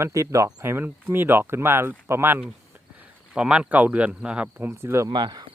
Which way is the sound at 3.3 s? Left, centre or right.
Centre.